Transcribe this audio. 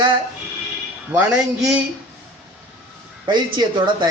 வணங்கி பயிற்சியை தொட.